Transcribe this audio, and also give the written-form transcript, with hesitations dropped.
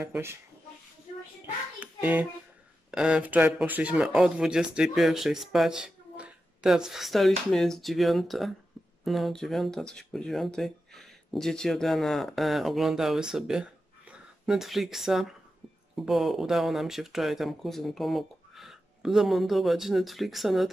Jakoś. I wczoraj poszliśmy o 21 spać. Teraz wstaliśmy, jest 9. No, 9, coś po 9. Dzieci od rana oglądały sobie Netflixa, bo udało nam się wczoraj, tam kuzyn pomógł zamontować Netflixa na